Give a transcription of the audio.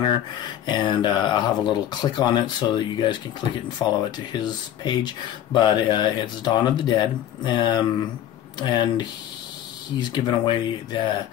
And I'll have a little click on it so that you guys can click it and follow it to his page. But it's Dawn of the Dead, and he's given away the